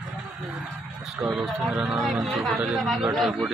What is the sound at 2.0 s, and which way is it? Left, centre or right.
A man's voice, centre.